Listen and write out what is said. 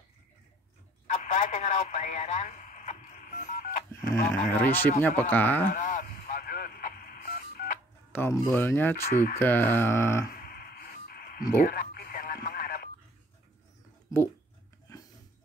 Apa sing ora bayaran? Nah, risipnya peka. Tombolnya juga empuk. Empuk.